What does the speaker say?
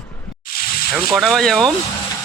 এখন কটা বাজে ওম?